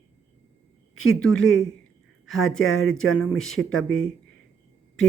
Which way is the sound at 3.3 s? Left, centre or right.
Centre.